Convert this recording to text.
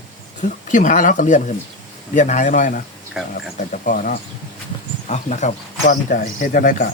คือพิมพ์หาแล้วก็เลื่อนขึ้นเลื่อนหาจักหน่อยนะ ครับ ครับ แต่จะพอเนาะ เอานะครับก่อนจะเฮ็ดจังไดก็